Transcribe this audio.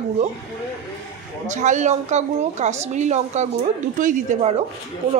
গুঁড়ো, ঝাল লঙ্কা গুঁড়ো, কাশ্মীরি লঙ্কা গুঁড়ো দুটোই দিতে পারো, কোনো।